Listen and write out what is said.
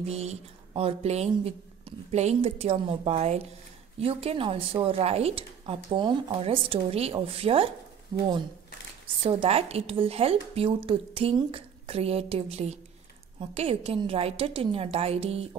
TV or playing with your mobile, you can also write a poem or a story of your own so that it will help you to think creatively. Okay, you can write it in your diary.